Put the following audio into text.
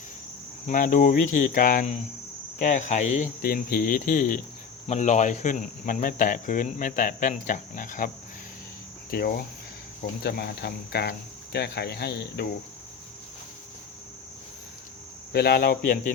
มาดูวิธีการแก้ไขตีนผีที่มันลอยขึ้น มันไม่แตะพื้นไม่แตะแป้นจักรนะครับ เดี๋ยวผมจะมาทำการแก้ไขให้ดู เวลาเราเปลี่ยนตีน